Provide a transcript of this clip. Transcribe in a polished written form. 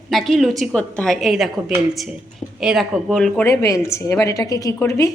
নাকি লুচি করতে হয়। এই দেখো বেলছে, এই দেখো গোল করে বেলছে। এবার এটাকে কি করবি?